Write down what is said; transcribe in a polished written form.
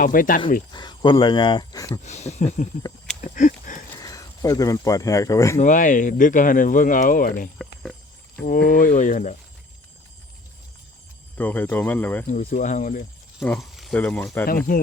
เอาไปตัดวิ คนละงา ว่าจะมันปอดแหกเขาเว้ย หน่วยดึกก็ให้เบิ่งเอาว่ะนี่ โอ้ยโอ้ยหั่นน่ะ ตัวไผตัวมันเลยเว้ย อยู่สัวหางเอาเด้อ เอ้าแต่ละหมองตัด ทั้งหู